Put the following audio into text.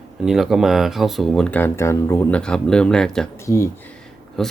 อันนี้เราก็มาเข้าสู่กระบวนการการ root นะครับ เริ่มแรกจากที่